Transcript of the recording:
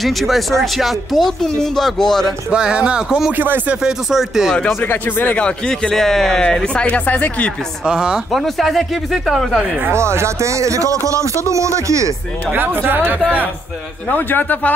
A gente vai sortear todo mundo agora. Vai, Renan, como que vai ser feito o sorteio? Ó, tem um aplicativo bem legal aqui, que ele já sai as equipes. Aham. Vou anunciar as equipes então, meus amigos. Ó, já tem, ele colocou o nome de todo mundo aqui. Não adianta falar.